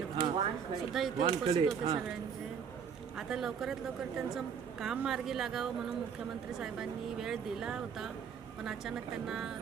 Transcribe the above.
सुद्धा इथे उपस्थित होते सगळ्यांचे. आता लवकरात लवकर त्यांचं काम मार्गी लागावं म्हणून मुख्यमंत्री साहेबांनी वेळ दिला होता, पण अचानक त्यांना.